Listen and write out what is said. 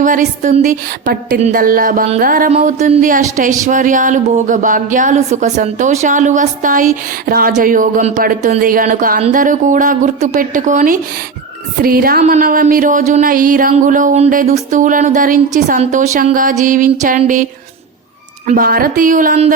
వరిస్తుంది. పట్టిందల్లా బంగారం అవుతుంది. అష్టైశ్వర్యాలు, భోగభాగ్యాలు, సుఖ సంతోషాలు వస్తాయి. రాజయోగం పడుతుంది. గనుక అందరూ కూడా గుర్తు పెట్టుకొని శ్రీరామనవమి రోజున ఈ రంగులో ఉండే దుస్తులను ధరించి సంతోషంగా జీవించండి. భారతీయులందరూ.